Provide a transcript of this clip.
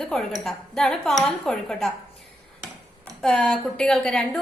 കൊഴുക്കട്ട. ഇതാണ് പാൽ കൊഴുക്കട്ട. കുട്ടികൾക്ക് 2